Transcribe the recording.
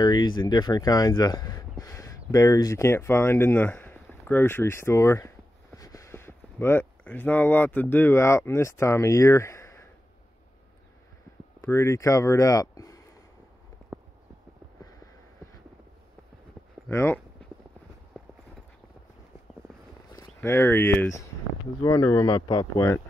Berries and different kinds of berries you can't find in the grocery store. But there's not a lot to do out in this time of year. Pretty covered up. Well, there he is. I was wondering where my pup went.